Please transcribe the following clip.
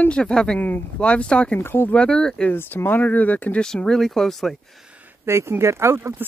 Of having livestock in cold weather is to monitor their condition really closely. They can get out of the